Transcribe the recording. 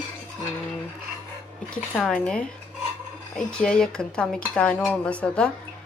İki tane, ikiye yakın, tam iki tane olmasa da.